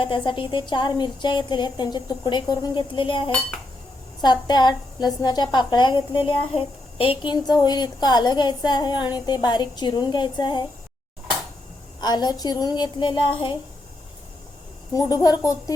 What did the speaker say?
त्यासाठी इथे 4 मिरच्या घेतलेल्या आहेत, त्यांचे तुकडे करून घेतलेले आहेत. 7 ते 8 लसणाच्या पाकळ्या घेतलेल्या आहेत. 1 इंच होईल इतकं आलं घ्यायचं आहे आणि ते बारीक चिरून घ्यायचं आहे. आलं चिरून घेतलेलं आहे. मुठभर कोथिंबीर.